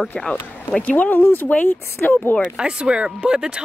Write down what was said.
Workout. Like, you want to lose weight? Snowboard. I swear, by the time